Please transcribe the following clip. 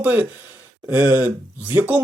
В якому